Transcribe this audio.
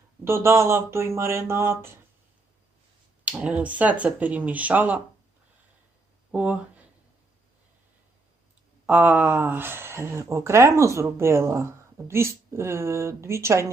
Додала в той маринад. Все це перемішала. О. А окремо зробила 2 чайні.